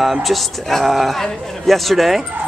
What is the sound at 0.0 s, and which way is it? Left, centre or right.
Speech, centre.